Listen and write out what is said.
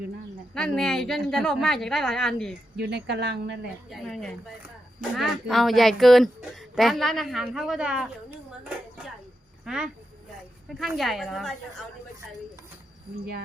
อยู่นั่นแหละ นั่นแน่จนจะโลภมากอยากได้หลายอันดิ อยู่ในกระลังนั่นแหละ นั่นไง มันใหญ่เกิน เอาใหญ่เกิน แต่ ร้านอาหารเขาก็จะฮะค่อนข้างใหญ่เหรอ มันยาว